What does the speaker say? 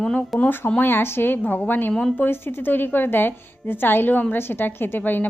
এমনও কোনো সময় আসে ভগবান এমন পরিস্থিতি তৈরি করে দেয় যে চাইলেও আমরা সেটা খেতে পারি না।